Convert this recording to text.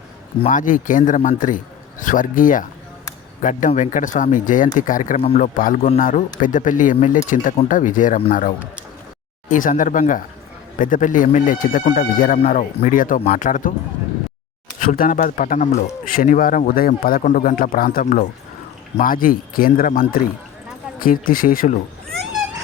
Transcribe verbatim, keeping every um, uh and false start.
మాజీ కేంద్ర మంత్రి స్వర్గీయ గడ్డం వెంకటస్వామి జయంతి కార్యక్రమంలో పాల్గొన్నారు పెద్దపల్లి ఎమ్మెల్యే చింతకుంట విజయరమణారావు. ఈ సందర్భంగా పెద్దపల్లి ఎమ్మెల్యే చింతకుంట విజయరమణారావు మీడియాతో మాట్లాడుతూ, సుల్తానాబాద్ పట్టణంలో శనివారం ఉదయం పదకొండు గంటల ప్రాంతంలో మాజీ కేంద్ర మంత్రి కీర్తిశేషులు.